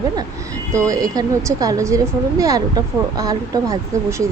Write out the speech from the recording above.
না। তো এখানে হচ্ছে কালো জিরে ফোড়ন দিয়ে আলুটা ভাজতে বসিয়ে।